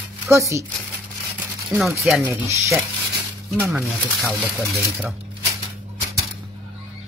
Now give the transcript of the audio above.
Così non si annerisce. Mamma mia che caldo qua dentro.